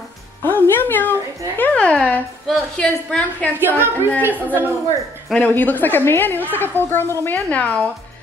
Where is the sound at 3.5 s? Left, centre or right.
Right.